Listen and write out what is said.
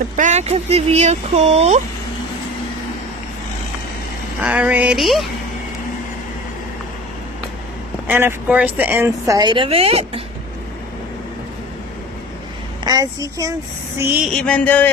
The back of the vehicle. Alrighty. And of course the inside of it. As you can see, even though it